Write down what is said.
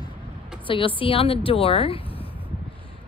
So you'll see on the door,